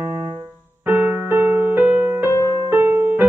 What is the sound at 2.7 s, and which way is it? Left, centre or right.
Music, right.